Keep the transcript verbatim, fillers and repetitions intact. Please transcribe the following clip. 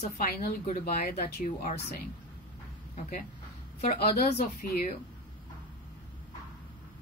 A final goodbye that you are saying. Okay. For others of you,